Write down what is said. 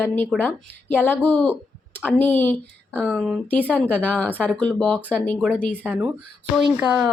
అన్నీ కూడా ఎలాగూ అన్నీ తీసాను కదా, సరుకులు బాక్స్ అన్నీ కూడా తీసాను. సో ఇంకా.